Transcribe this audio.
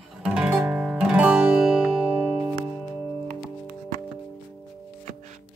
(no speech)